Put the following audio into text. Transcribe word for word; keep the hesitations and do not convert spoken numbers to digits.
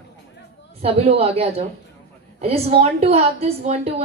सभी लोग आगे आ जाओ। I just want to have this one to.